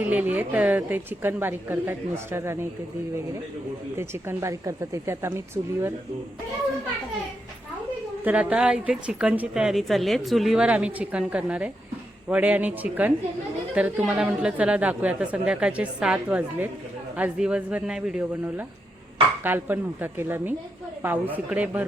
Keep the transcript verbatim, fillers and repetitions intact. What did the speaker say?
दिलेली आहे, तर ते चिकन बारीक करतात मिस्टर आणि ते दीर वगैरे, ते चिकन बारीक करतात इथे. आता आम्ही चुलीवर, तर आता इथे चिकनची तयारी चालली आहे. चुलीवर आम्ही चिकन करणार आहे, वडे आणि चिकन. तर तुम्हाला म्हटलं चला दाखवूया. आता संध्याकाळचे सात वाजलेत. आज दिवसभर नाही व्हिडिओ बनवला, काल पण नव्हता केला मी. पाऊस इकडे भर.